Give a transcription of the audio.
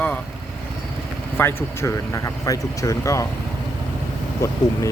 ก็ ไฟฉุกเฉินนะครับ ไฟฉุกเฉินก็ กดปุ่มนี้